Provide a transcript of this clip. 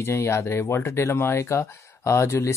चीजें याद रहे। वॉल्टर डेलामाए का जो लिस्ट।